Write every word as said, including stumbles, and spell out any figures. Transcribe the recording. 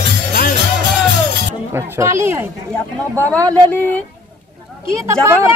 अच्छा। काली है। अपना बाबा लेली। की तऽ।